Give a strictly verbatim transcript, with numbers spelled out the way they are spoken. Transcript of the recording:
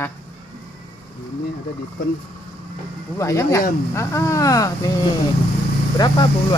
Ini ada di pen bulu ayam, ya? Ayam. Ah, ah, nih. Berapa bulu